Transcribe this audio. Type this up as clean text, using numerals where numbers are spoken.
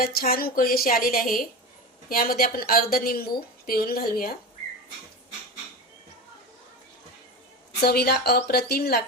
छान उकळी अशी आलेली आहे. यामध्ये आपण अर्ध निंबू पिळून घालूया. चवीला अप्रतिम.